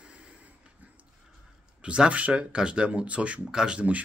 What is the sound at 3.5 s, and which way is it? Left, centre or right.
Speech, centre.